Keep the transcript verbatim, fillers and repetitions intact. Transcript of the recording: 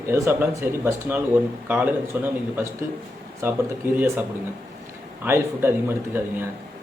எது சாப்பிட்டாலும் சரி, ஃபஸ்ட்டு நாள் ஒரு காலையில் சொன்னால் நீங்கள் ஃபஸ்ட்டு சாப்பிட்றது கீரையாக சாப்பிடுங்க. ஆயில் ஃபுட்டு அதிகமாக எடுத்துக்காதீங்க.